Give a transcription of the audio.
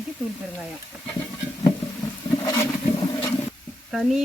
தூள் பெருங்காயம், தனி.